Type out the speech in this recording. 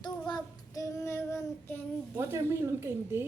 To watermelon candy. Watermelon candy.